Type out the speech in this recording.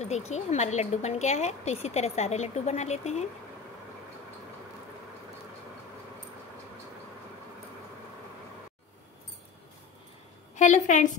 तो देखिए हमारा लड्डू बन गया है। तो इसी तरह सारे लड्डू बना लेते हैं। Hello friends,